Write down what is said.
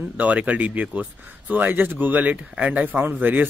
The Oracle DBA course. So I just Google it and I found various